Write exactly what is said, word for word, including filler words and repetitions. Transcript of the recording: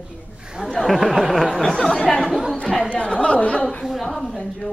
边，然后叫我试试看哭哭看这样，然后我就哭，然后他们可能觉得。